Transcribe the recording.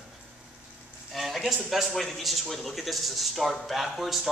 And I guess the best way, the easiest way to look at this is to start backwards.